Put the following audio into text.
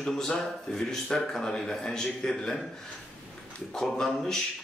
Vücudumuza virüsler kanalıyla enjekte edilen kodlanmış.